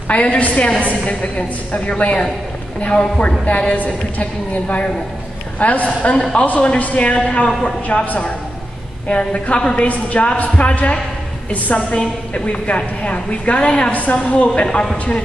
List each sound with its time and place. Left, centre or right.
0.1 s a man's voice: left
14.7 s a man's voice: centre